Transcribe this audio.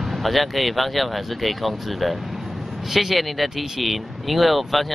好像可以，方向盘是可以控制的。谢谢你的提醒，因为我方向。